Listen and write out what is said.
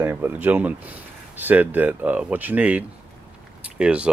But the gentleman said that what you need is